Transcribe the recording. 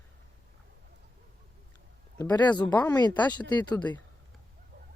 Бере зубами і тащить її туди.